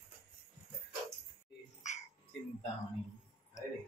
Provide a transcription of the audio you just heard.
Chintamani.